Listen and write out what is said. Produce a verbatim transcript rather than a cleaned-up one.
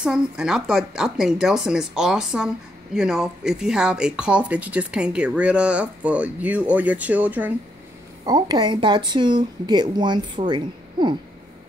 And I thought, I think Delsym is awesome. You know, if you have a cough that you just can't get rid of for you or your children. Okay, buy two, get one free. Hmm.